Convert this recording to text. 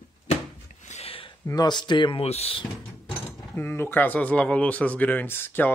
Nós temos, no caso, as lava-louças grandes, que elas